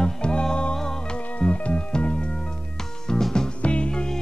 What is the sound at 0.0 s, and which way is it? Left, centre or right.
Music, left.